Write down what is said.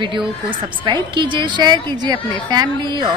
Video को subscribe कीजिए, share कीजिए अपने फैमिली।